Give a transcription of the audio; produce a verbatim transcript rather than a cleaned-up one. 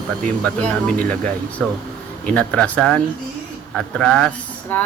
Pati yung bato namin nilagay. So, inatrasan, atras,